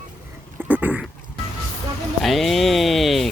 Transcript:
Ay.